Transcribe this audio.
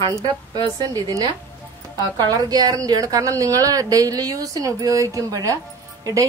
100% ഇതിന് കളർ ഗ്യാരണ്ടിയാണ്. കാരണം നിങ്ങൾ ഡെയിലി യൂസിന് ഉപയോഗിക്കുമ്പോൾ.